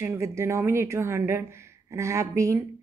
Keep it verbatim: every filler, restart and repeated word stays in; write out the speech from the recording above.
With denominator hundred and have been.